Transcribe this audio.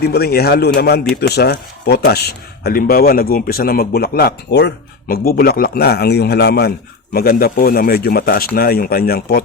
Mo rin ihalo naman dito sa potash. Halimbawa, nag-uumpisa na magbulaklak or magbubulaklak na ang iyong halaman. Maganda po na medyo mataas na yung kanyang potash.